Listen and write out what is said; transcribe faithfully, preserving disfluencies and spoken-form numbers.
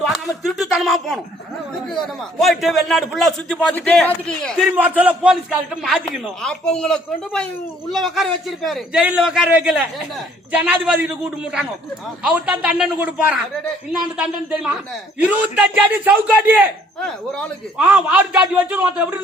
வாங்காம திருட்டுத்தனமா போகணும். திருட்டுத்தனமா. போயிட்டு வெளிநாடு ஃபுல்லா சுத்தி பார்த்துட்டு பார்த்துட்டீங்க. திரும்பி வர சொல்ல போலீஸ்கார்கிட்ட மாட்டிக்கணும். அப்ப உங்களை கொண்டு போய் உள்ள உட்கார வச்சிருப்பாரு. ஜெயில உட்கார வைக்கல, என்ன? ஜனாதிபதி கிட்ட கூட்டு போட்டாங்க. அவர் தான் தண்டனை கொடுப்பாராம். அடடே. என்னன்னு தண்டனை தெரியுமா? என்ன? இருபத்தஞ்சு அடி சவுக்காடி. ஆ, ஒரு ஆளுக்கு. ஆ, வாடு சாட்டி வச்சு ஒருத்தன் எப்படி.